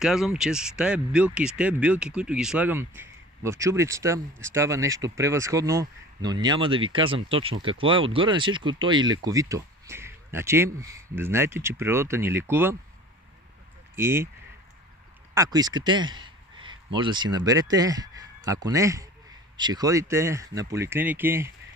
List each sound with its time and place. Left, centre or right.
0.0 s speech: centre
13.9 s speech: centre
15.3 s a man's voice: centre